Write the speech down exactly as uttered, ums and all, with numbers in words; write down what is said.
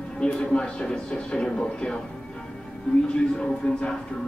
Music Meister gets six-figure book deal. Luigi's opens after.